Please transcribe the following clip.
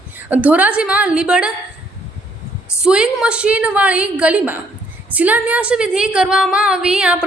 ધોરાજીમાં લીબડ સુઈંગ મશીનવાળી ગલીમાં શિલાન્યાસ વિધિ કરવામાં આવી. આ.